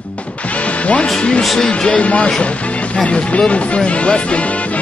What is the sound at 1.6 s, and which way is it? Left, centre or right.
Speech, left.